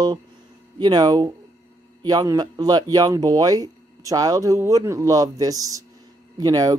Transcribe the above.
You know, young boy, child who wouldn't love this, you know,